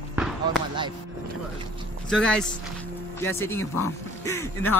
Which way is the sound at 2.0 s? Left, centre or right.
Centre.